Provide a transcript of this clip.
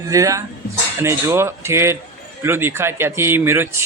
દીધા. અને જુઓ, ઠેઠ પેલું દેખાય ત્યાંથી મેળો.